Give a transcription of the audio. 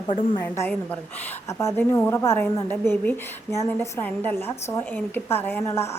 ഇടപെടും വേണ്ട എന്ന് പറഞ്ഞു. അപ്പോൾ അത് നൂറ പറയുന്നുണ്ട്, ബേബി ഞാൻ നിന്റെ ഫ്രണ്ടല്ല, സോ എനിക്ക് പറയാനുള്ള